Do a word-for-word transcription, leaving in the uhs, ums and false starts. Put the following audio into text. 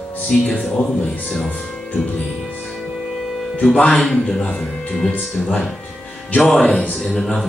Seeketh only self to please, to bind another to its delight, joys in another.